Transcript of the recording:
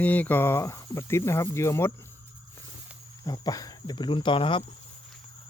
นี่ก็บัตติดนะครับเหยื่อมด เอาไปเดี๋ยวไปลุ้นต่อนะครับ